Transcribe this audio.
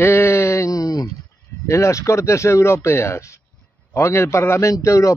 En las Cortes Europeas o en el Parlamento Europeo.